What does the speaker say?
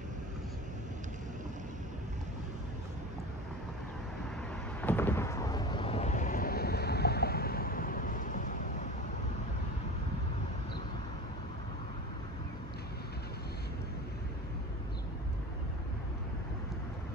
(no speech)